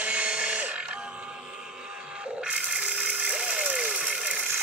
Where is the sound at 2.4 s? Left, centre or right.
Right.